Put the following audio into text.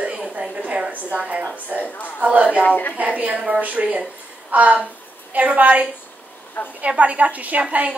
Anything to parents as I have. So I love y'all. Happy anniversary. And everybody got your champagne.